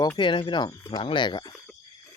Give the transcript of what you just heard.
โอเคนะพี่น้องหลังแรกอะ